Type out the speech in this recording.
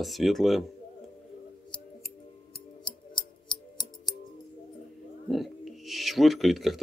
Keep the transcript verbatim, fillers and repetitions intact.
Светлая. Ну, чвыркает как-то.